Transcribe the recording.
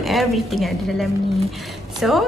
Everything yang ada dalam ni. So,